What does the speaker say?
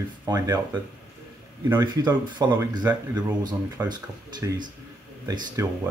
Find out that, you know, if you don't follow exactly the rules on close copper T's, they still work.